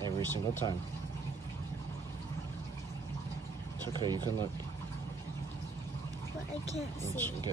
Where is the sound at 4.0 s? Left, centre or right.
Centre.